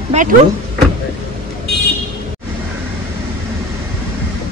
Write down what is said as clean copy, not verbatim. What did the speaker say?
बैठो।